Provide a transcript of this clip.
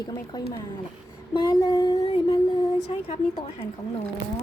ก็ไม่ค่อยมาหรอก มาเลยมาเลยใช่ครับนี่โต๊ะอาหารของหนู